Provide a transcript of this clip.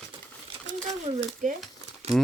한 장을 몇 개?